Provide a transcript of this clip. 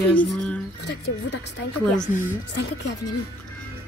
Я знаю. Вот так, вот так, стань, как я. Классно, да? Стань, как я, Вениамин.